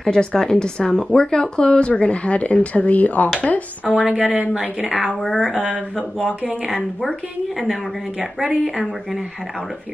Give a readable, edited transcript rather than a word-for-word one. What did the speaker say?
I just got into some workout clothes. We're gonna head into the office. I wanna get in like an hour of walking and working, and then we're gonna get ready and we're gonna head out of here.